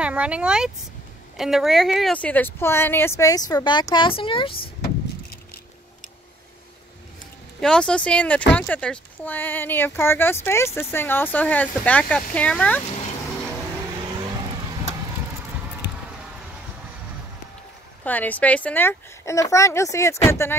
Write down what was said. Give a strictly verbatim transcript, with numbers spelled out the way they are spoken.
Running lights. In the rear here, you'll see there's plenty of space for back passengers. You'll also see in the trunk that there's plenty of cargo space. This thing also has the backup camera. Plenty of space in there. In the front, you'll see it's got the nice